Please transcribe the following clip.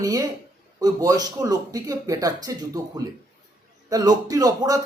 নিয়ে ওই বয়স্ক লোকটিকে পেটাচ্ছে জুতো খুলে। তা লোকটির অপরাধ।